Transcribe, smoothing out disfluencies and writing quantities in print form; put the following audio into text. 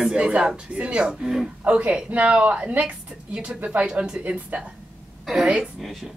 Split up. Their way out, yes. Sindio? Okay, now next you took the fight onto Insta, right? Yeah, sure.